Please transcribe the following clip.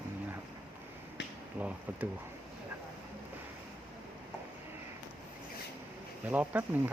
นี่นะครับ รอประตู เดี๋ยวรอแป๊บหนึ่งครับ